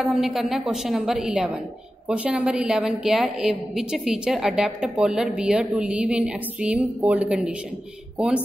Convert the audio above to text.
हमने करना है question number 11। Question number 11 क्या है? Which feature adapt polar bear to live in extreme cold condition? कौन